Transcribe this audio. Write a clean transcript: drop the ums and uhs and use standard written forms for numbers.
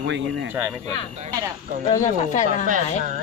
ใช่ไม่เปิด เออฝาแฝดหาย